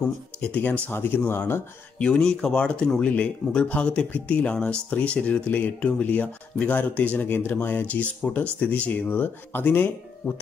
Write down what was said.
എത്തിക്കാൻ സാധിക്കുന്നതാണ്. യോനി കവാടത്തിനുള്ളിലെ മുകൾ ഭാഗത്തെ ഭിത്തിയിലാണ് സ്ത്രീ ശരീരത്തിലെ ഏറ്റവും വലിയ വികാരോത്തേജന കേന്ദ്രമായ ജി സ്പോട്ട് സ്ഥിതി ചെയ്യുന്നത്. അതിനെ